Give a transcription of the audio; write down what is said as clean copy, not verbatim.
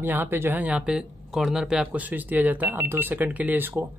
यहाँ पे जो है, यहाँ पे कॉर्नर पे आपको स्विच दिया जाता है। आप 2 सेकंड के लिए इसको